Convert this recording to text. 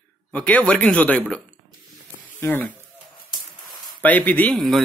Okay, working చూద్దాం ఇప్పుడు. Pipe ఇది.